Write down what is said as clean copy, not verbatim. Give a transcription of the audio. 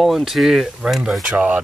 Volunteer rainbow chard.